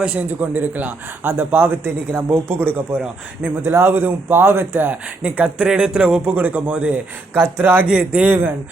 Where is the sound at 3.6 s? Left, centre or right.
Right; by 8.3 s centre.